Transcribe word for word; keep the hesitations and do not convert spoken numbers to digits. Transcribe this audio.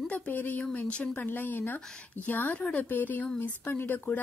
எந்த பேரையும் மென்ஷன் பண்ணல, ஏன்னா யாரோட பேரையும் மிஸ் பண்ணிடக்கூடாது.